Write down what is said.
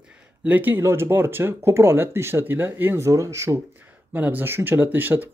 Lekin iloji boricha ko'proq latta ishlatinglar, eng zo'ri shu. Mana biz shuncha latta ishlatib.